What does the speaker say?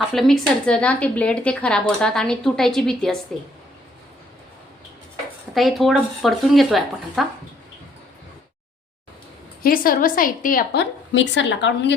आपलं मिक्सरचं ना ते ब्लेड ते खराब होतात आणि तुटायची भीती असते. आता हे थोडं परतून घेतोय आपण. आता हे सर्व साहित्य आपण मिक्सरला काढून घेतो.